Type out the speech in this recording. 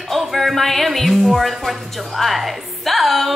Over Miami for the 4th of July. So.